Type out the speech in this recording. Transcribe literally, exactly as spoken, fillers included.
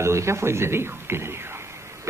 Y fue y le dijo. ¿Qué le dijo?